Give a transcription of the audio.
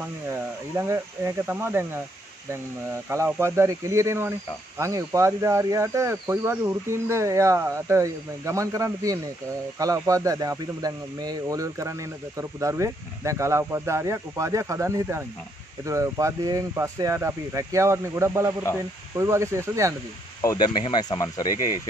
මං ඊළඟ එක තමයි දැන් කලා උපාධිධාරියෙක් එළියට එනවනේ. අන් ඒ උපාධිධාරියාට කොයි වගේ වෘත්තීන්ද එයාට ගමන් කරන්න තියෙන්නේ? කලා උපාධිධාරියා දැන් අපි හිතමු දැන් මේ O level කරන්න එන කරපු දරුවෙක් දැන් කලා උපාධිධාරියක් උපාධියක් හදන්න හිතන ඉන්නවා. ඒතර උපාධියෙන් පස්සේ එයාට අපි රැකියාවක් නේ ගොඩක් බලාපොරොත්තු වෙන්නේ. කොයි වගේ ක්ෂේත්‍රද යන්න තියෙන්නේ? ඔව්, දැන් මෙහෙමයි සමන් සර්. ඒකේ.